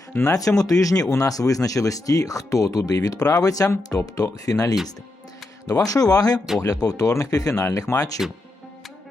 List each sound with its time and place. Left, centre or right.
0.3 s speech: left